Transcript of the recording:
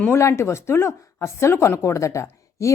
లాంటి వస్తువులు అస్సలు కొనకూడదట. ఈ